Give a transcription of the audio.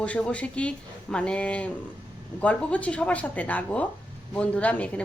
বসে বসে কি মানে গল্প করছি সবার সাথে? না গো বন্ধুরা, আমি এখানে।